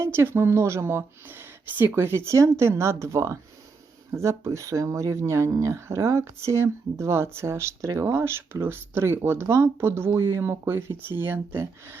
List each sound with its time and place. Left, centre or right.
0.0 s speech: right